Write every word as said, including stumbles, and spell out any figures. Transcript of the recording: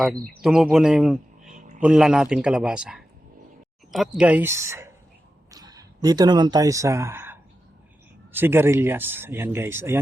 Pag tumubo na yung punla nating kalabasa. At guys, dito naman tayo sa sigarilyas. Ayan guys. Ayan.